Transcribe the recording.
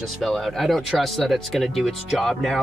Just fell out. I don't trust that it's gonna do its job now.